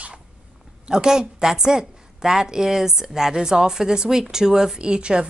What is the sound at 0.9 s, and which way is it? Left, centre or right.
A woman's voice, centre.